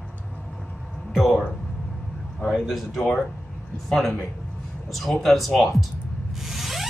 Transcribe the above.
Door. Alright, there's a door in front of me. Let's hope that it's locked.